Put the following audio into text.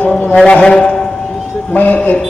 होने वाला है। मैं एक।